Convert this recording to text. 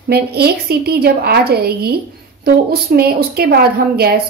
मैं एक सीटी जब आ जाएगी तो उसमें उसके बाद हम गैस